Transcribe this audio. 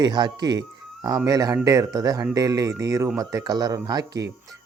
ಹಾಕಿ, ಆಮೇಲೆ ಹಂಡೆ ಇರ್ತದೆ, ಹಂಡೆಯಲ್ಲಿ ನೀರು ಮತ್ತು ಕಲರನ್ನು ಹಾಕಿ.